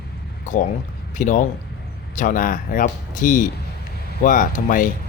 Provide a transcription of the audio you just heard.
ของพี่น้อง ชาวนานะครับที่ ว่าทำไม